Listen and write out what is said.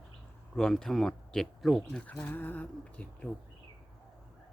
รวมทั้งหมด7ลูกนะครับ7ลูก